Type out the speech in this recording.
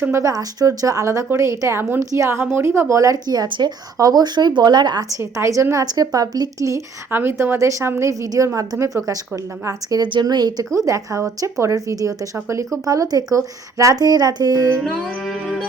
ভীষণভাবে আশ্চর্য, আলাদা করে এটা এমন কি আহামরি বা বলার কি আছে? অবশ্যই বলার আছে, তাই জন্য আজকে পাবলিকলি আমি তোমাদের সামনে ভিডিওর মাধ্যমে প্রকাশ করলাম। আজকের জন্য এইটুকু, দেখা হচ্ছে পরের ভিডিওতে। সকলেই খুব ভালো থেকো। রাধে রাধে।